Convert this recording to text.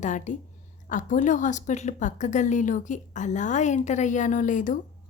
దాటి Apollo hospital పక్క గల్లీలోకి అలా ఎంటర్ అయ్యానో లేదో.